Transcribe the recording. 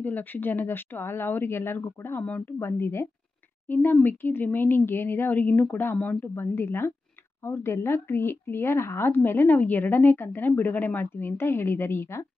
ಲಕ್ಷ ಜನದಷ್ಟು ಅವರಿಗೆಲ್ಲರಿಗೂ ಕೂಡ ಅಮೌಂಟು ಬಂದಿದೆ. ಇನ್ನು ಮಿಕ್ಕಿದ ರಿಮೈನಿಂಗ್ ಏನಿದೆ ಅವ್ರಿಗೆ ಇನ್ನೂ ಕೂಡ ಅಮೌಂಟು ಬಂದಿಲ್ಲ. ಅವ್ರದ್ದೆಲ್ಲ ಕ್ಲಿಯರ್ ಆದಮೇಲೆ ನಾವು ಎರಡನೇ ಕಂತನ್ನು ಬಿಡುಗಡೆ ಮಾಡ್ತೀವಿ ಅಂತ ಹೇಳಿದ್ದಾರೆ ಈಗ.